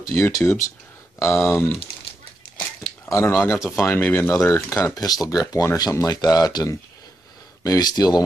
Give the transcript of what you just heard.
The YouTubes. I don't know, I'm gonna have to find maybe another kind of pistol grip one or something like that, and maybe steal the